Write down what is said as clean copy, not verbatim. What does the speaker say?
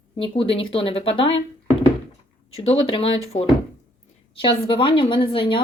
Нікуди ніхто не випадає. Чудово тримають форму. Час збивання в мене зайняв.